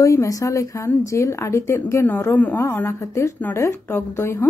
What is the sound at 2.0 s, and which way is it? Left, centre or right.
A woman's voice, left.